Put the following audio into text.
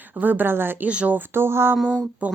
Вибрала і жовту гаму,